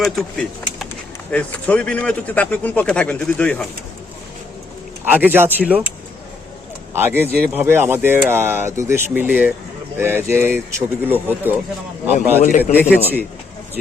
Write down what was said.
চুক্তি, এই ছবি বিনিময় চুক্তিতে আপনি কোন পক্ষে থাকবেন যদি জয়ী হন? আগে যা ছিল, আগে যেভাবে আমাদের দুদেশ মিলিয়ে যে ছবিগুলো হতো, আমরা যেটা দেখেছি।